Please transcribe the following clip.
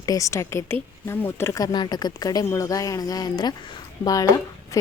Taste ಆಕೈತಿ. ನಮ್ಮ ಉತ್ತರ ಕರ್ನಾಟಕದ ಕಡೆ ಮುಳ್ಗಾಯಿ ಎಣ್ಗಾಯಿ ಅಂದ್ರೆ ಭಾಳ.